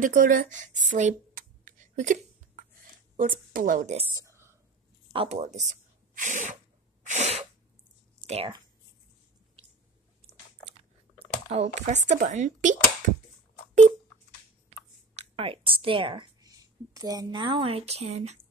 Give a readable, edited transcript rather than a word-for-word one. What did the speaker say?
To go to sleep. Let's blow this. I'll blow this. There. I'll press the button. Beep. Beep. Alright, there. Then now I can.